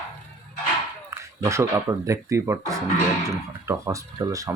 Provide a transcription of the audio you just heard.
দর্শক, আপনারা দেখতেই পারতেছেন যে একটা হসপিটালের সামনে।